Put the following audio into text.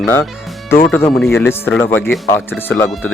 ತೋಟದ ಮನೆಯಲ್ಲಿ ಸರಳವಾಗಿ ಆಚರಿಸಲಾಗುತ್ತದೆ.